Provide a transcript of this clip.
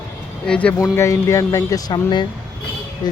এই যে বনগাঁ ইন্ডিয়ান ব্যাংকের সামনে।